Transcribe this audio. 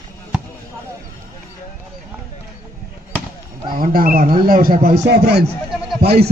வந்துட்டான், நல்ல ஒரு ஷாட்பா விஸ்வா ஃப்ரெண்ட்ஸ். 5.